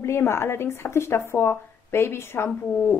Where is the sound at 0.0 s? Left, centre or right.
Left.